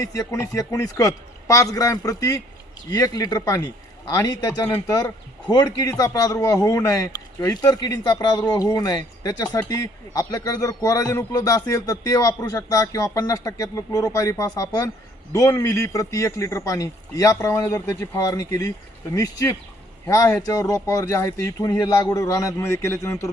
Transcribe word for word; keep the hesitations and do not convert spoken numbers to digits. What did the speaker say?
एकोणीस एकोणीस खत पाच ग्रॅम प्रति एक लिटर पाणी. आणि त्याच्यानंतर खोडकिडीचा प्रादुर्भाव होऊ नये किंवा इतर किडींचा प्रादुर्भाव होऊ नये त्याच्यासाठी आपल्याकडे जर कोराजन उपलब्ध असेल तर ते वापरू शकता किंवा पन्नास टक्क्यातलं क्लोरोपायरिफॉस आपण दोन मिली प्रति एक लिटर पाणी याप्रमाणे जर त्याची फवारणी केली तर निश्चित ह्या ह्याच्यावर रोपावर जे आहे ते इथून हे लागवड रानामध्ये केल्याच्या नंतर.